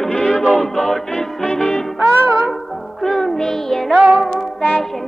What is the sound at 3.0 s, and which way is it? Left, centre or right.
Music, centre.